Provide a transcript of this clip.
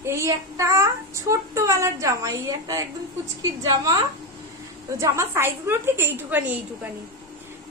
এই একটা ছোট্টবেলার জামা, এই একটা একদম কুচকির জামা। তো জামার সাইজগুলো ঠিক এইটুকানি এইটুকানি।